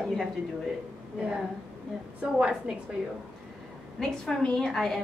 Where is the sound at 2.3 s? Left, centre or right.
Right.